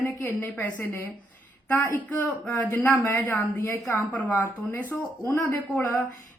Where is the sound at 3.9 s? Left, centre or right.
Left.